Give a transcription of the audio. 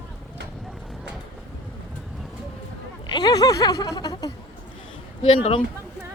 เพื่อนก็ลง